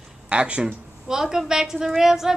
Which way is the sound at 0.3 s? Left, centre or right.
Centre.